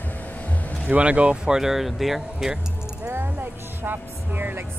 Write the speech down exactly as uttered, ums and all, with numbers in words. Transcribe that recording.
You wanna go further there? Here? There are like shops here, like.